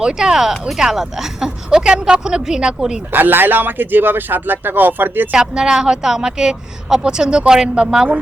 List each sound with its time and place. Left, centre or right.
0.0 s speech: centre
3.1 s speech: right
5.3 s speech: centre